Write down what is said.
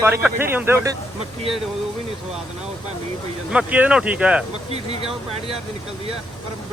واری اکٹھے نہیں ہوندے اوہ۔ مکی اوہ وی نہیں سواد نا، اوہ بھاویں مینہ پئی جاندا۔ مکی ایہدے نال ٹھیک ہے۔ مکی ٹھیک ہے، اوہ 65,000 دی نکلدی ہے پر۔